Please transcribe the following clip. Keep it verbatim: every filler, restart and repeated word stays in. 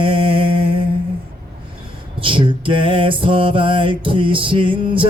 주께서 밝히신.